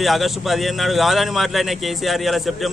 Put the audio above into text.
August 15 నాడు కాదని మాట్లాడిన కేసీఆర్ ఇలా సెప్టెంబర్.